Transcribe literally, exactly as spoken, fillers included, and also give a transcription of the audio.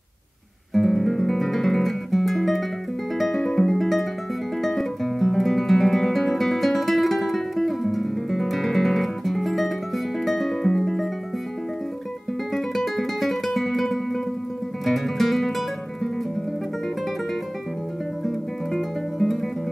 (no speech)